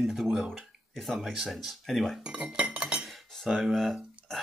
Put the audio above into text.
End of the world, if that makes sense. Anyway, so.